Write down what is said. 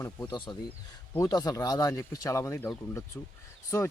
మనకు పూత వస్తుంది, పూత అసలు రాదా అని చెప్పి చాలామంది డౌట్ ఉండొచ్చు. సో